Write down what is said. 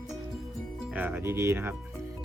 ดีๆนะครับ